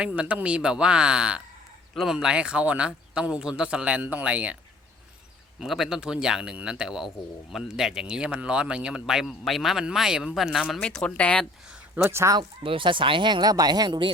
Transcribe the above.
มันต้องมีแบบว่า ร่มลำไรให้เขาอะนะต้องลงทุนต้องสแลนต้องอะไรเงี้ย มันก็เป็นต้นทุนอย่างหนึ่งนะแต่ว่าโอ้โหมันแดดอย่างนี้มันร้อนมันอย่างเงี้ยมันใบไม้มันไหม้เพื่อนๆนะมันไม่ทนแดดรถเช้าสายแห้งแล้วบ่ายแห้งดูดิ